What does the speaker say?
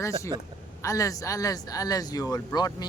Bless you. Alles, alles, alles you will brought me.